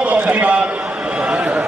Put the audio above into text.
धन्यवाद।